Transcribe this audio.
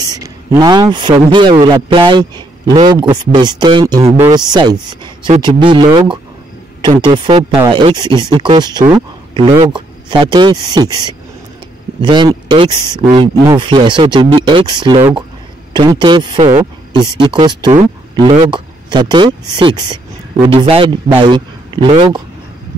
Now from here we'll apply log of base 10 in both sides. So it will be log 24 power x is equals to log 36. Then x will move here, so it will be x log 24 is equals to log 36. We divide by log.